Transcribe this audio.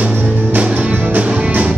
(no speech)